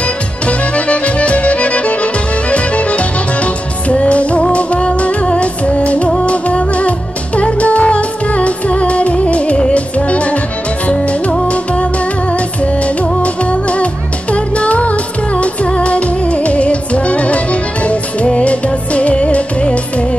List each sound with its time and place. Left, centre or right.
0.5 s music: left
12.8 s music: left